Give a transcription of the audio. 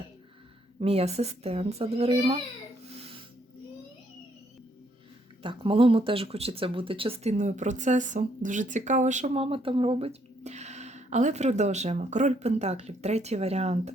Мій асистент за дверима. Так, малому теж хочеться бути частиною процесу. Дуже цікаво, що мама там робить. Але продовжуємо. Король Пентаклів, третій варіант.